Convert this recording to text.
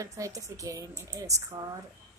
Play a different game, and it is called.